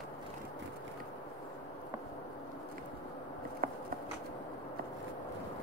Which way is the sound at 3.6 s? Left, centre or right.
Right.